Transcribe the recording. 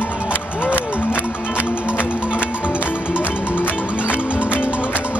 (no speech)